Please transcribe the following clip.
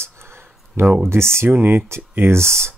Now this unit is